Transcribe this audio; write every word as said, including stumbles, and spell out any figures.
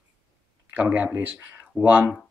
Come again, please. One.